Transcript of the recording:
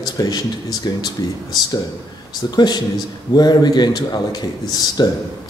Next patient is going to be a stone. So the question is, where are we going to allocate this stone?